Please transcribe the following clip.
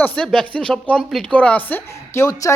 আছে, ভ্যাকসিন সব কমপ্লিট করা আছে। কেউ চাই।